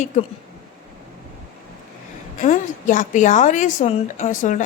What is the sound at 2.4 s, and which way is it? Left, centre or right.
A woman's voice, left.